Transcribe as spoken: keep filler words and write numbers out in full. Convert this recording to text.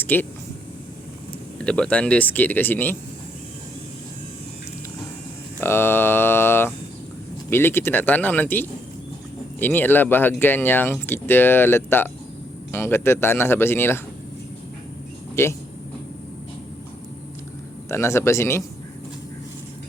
Sikit. Ada buat tanda sikit dekat sini. Uh, bila kita nak tanam nanti, ini adalah bahagian yang kita letak, orang kata tanah sampai sini lah. Okey. Tanah sampai sini.